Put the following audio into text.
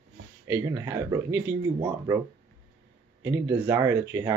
Hey, you're gonna have it, bro. Anything you want, bro. Any desire that you have.